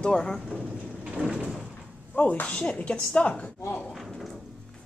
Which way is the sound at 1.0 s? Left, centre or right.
Right.